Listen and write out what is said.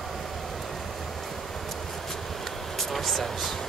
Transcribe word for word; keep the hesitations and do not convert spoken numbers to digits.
North Center.